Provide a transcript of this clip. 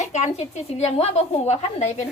ในการคิดที่สิเลี้ยงงัวบ่ฮู้ว่าพันธุ์ใดเป็น